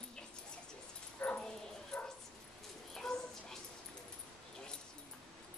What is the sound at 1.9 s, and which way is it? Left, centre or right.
Bow-wow, centre.